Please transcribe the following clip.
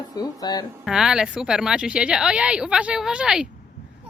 Super. Ale super, Maciuś jedzie. Ojej, uważaj, uważaj!